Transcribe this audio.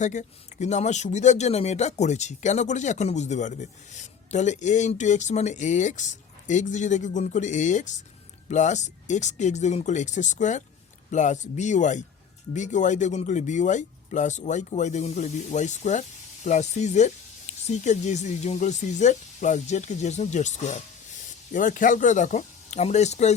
থাকে, কিন্তু আমার সুবিধার জন্য আমি এটা করেছি। কেন করেছি এখন বুঝতে পারবে। তাহলে এ ইন্টু এক্স মানে এ এক্স, এক্স দিয়ে যদি একে গুণ করি এ এক্স, প্লাস এক্সকে এক্স দিয়ে গুণ করলে x square, plus B Y, বিকে ওয়াই দিয়ে গুণ করলে B Y, plus ওয়াইকে Y দিয়ে গুণ করলে B Y square, plus C Z, সিকে Z গুণ করলে C Z, plus জেডকে Z, Z square. এবার খেয়াল করে দেখো, আমরা স্কোয়ার।